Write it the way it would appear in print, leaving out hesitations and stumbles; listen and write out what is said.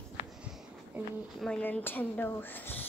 And my Nintendo.